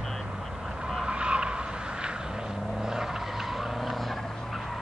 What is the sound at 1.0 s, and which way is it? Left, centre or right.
Vehicle, right.